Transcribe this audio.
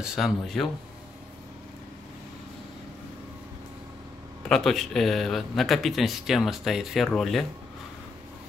Санузел. Накопительная система стоит Ферроли.